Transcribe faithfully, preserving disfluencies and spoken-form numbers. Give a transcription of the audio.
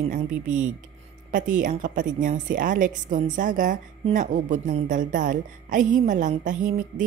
Ang bibig. Pati ang kapatid niyang si Alex Gonzaga na ubod ng daldal ay himalang tahimik din.